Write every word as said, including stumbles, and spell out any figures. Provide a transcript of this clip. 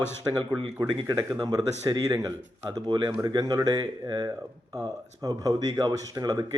അവശിഷ്ടങ്ങൾക്കുള്ളിൽ കുടുങ്ങിക്കിടക്കുന്ന മൃതശരീരങ്ങൾ, അതുപോലെ മൃഗങ്ങളുടെ ഭൗതികാവശിഷ്ടങ്ങൾ, അതൊക്കെ.